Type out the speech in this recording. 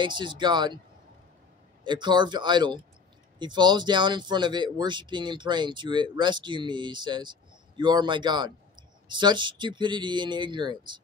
Makes his god a carved idol. He falls down in front of it, worshiping and praying to it. "Rescue me," he says. "You are my god." Such stupidity and ignorance.